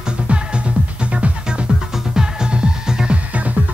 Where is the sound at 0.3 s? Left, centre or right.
Right.